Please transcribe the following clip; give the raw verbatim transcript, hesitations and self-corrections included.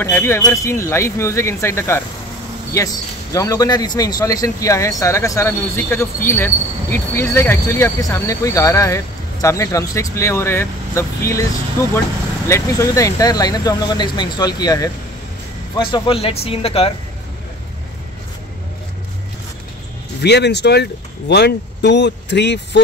But have you ever seen live music inside the car? Yes, जो हम लोगों ने आज इसमें इंस्टॉलेशन किया है, सारा का सारा म्यूजिक का जो फील है, it feels like actually आपके सामने कोई गा रहा है, सामने drum sticks play हो रहे हैं। The feel is too good. Let me show you the entire lineup जो हम लोगों ने इसमें इंस्टॉल किया है। First of all, let's see in the car. We have installed one two three four.